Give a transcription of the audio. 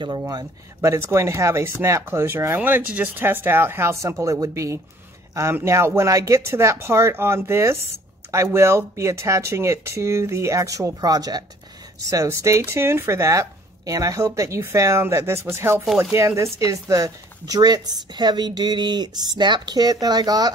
One, but it's going to have a snap closure, and I wanted to just test out how simple it would be. Now, when I get to that part on this, I will be attaching it to the actual project. So stay tuned for that, and I hope that you found that this was helpful. Again, this is the Dritz Heavy Duty Snap Kit that I got.